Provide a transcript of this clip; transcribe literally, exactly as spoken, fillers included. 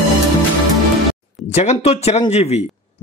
జగన్తో చిరంజీవి.